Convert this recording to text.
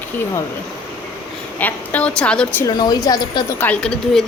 কী হবে? একটাও চাদর ছিল না, ওই চাদরটা তো কালকে ধুয়ে।